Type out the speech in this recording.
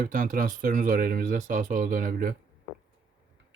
Bir tane transistörümüz var elimizde. Sağa sola dönebiliyor.